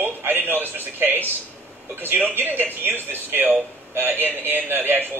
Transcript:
I didn't know this was the case because you didn't get to use this skill in the actual.